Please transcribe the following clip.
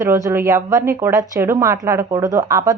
రోజులు ఎవరిని కూడా చెడు మాట్లాడకూడదు, అబద్ధం.